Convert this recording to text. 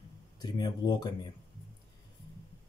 Тремя блоками.